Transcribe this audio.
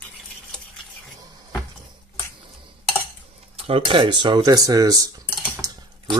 Okay, so this is